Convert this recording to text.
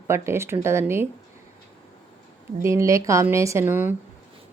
Super taste ఉంటుందండి. దీనిలో combination.